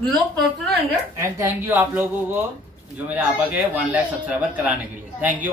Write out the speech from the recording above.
लोग करते रहेंगे। And thank you आप लोगों को जो मेरे आपा के 1 लाख सब्सक्राइबर कराने के लिए, thank you.